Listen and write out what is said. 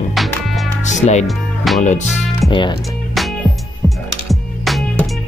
Slide mga lods. Ayan.